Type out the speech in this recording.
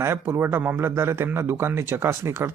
નાયબ પુરવઠા મામલતદારે તેમના દુકાનની ચકાસણી કરતા.